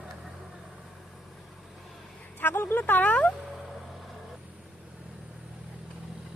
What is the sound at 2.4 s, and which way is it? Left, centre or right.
Speech, left.